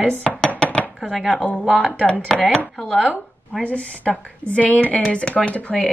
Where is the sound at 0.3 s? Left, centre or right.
Centre.